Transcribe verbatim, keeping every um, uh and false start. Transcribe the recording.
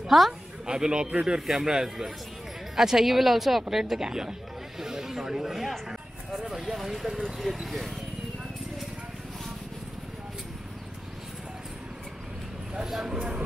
हाँ? I will operate your camera as well. अच्छा, you will also operate the camera. अरे भैया वहीं तक मिलती है चीजें।